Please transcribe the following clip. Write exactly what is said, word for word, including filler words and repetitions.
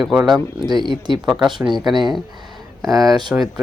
করলাম যে ইতি প্রকাশনী, এখানে শহীদ।